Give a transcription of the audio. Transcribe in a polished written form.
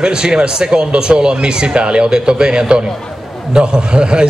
Del cinema, secondo solo a Miss Italia. Ho detto bene, Antonio? No, hai